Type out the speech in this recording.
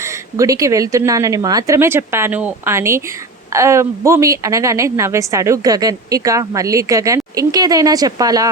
గుడికి వెళ్తున్నానని మాత్రమే చెప్పాను అని భూమి అనగానే నవ్వేస్తాడు గగన్. ఇక మళ్ళీ గగన్ ఇంకేదైనా చెప్పాలా?